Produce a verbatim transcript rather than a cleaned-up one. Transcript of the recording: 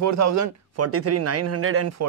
Four thousand, forty three nine hundred and.